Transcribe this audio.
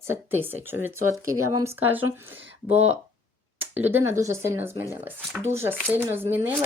Це 1000%, я вам скажу, бо людина дуже сильно змінилася. Дуже сильно змінилася.